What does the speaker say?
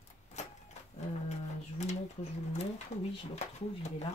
Je vous le montre, je vous le montre. Oui, je le retrouve, il est là.